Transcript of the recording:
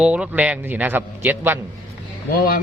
รถแรงนี่นะครับ 7 วัน บ่ว่า